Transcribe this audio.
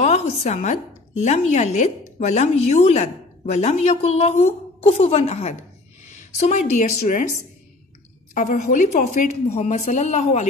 Allahu Samad, lam yalid walam yulad walam yakul lahu kufuwan ahad. So my dear students, our Holy Prophet Muhammad sallallahu